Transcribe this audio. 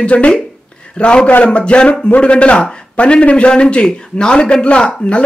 రాహుకాలం మధ్యాహ్నం 3 గంటల 12 నిమిషాల నుంచి 4 గంటల